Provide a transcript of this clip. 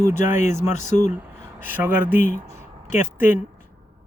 জায়েজ, মারসুল, সগারদি, ক্যাপ্টেন।